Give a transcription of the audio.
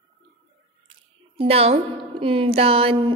Now the